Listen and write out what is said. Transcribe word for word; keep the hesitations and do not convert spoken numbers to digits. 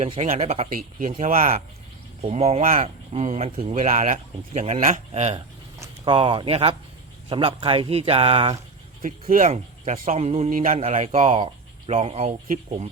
ยังใช้งานได้ปกติ เพียงแค่ว่า ผมมองว่ามันถึงเวลาแล้ว ผมคิดอย่างนั้นนะเออ ก็เนี่ยครับสำหรับใครที่จะ ฟิตเครื่องจะซ่อมนู่นนี่นั่นอะไรก็ลองเอาคลิปผม